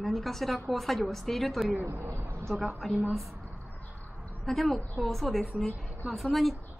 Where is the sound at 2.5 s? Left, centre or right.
Centre.